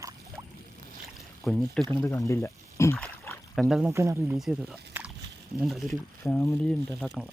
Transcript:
കുഞ്ഞിട്ടിരിക്കണത് കണ്ടില്ല. എന്തായാലും നമുക്ക് ഞാൻ റിലീസ് ചെയ്തതാണ്. എന്തായാലും ഒരു ഫാമിലി ഉണ്ടാക്കണം.